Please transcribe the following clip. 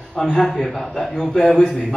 unhappy about that. You'll bear with me.